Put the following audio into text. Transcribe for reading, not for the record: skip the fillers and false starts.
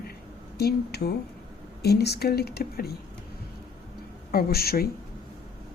Into N square লিখতে পারি অবশ্যই।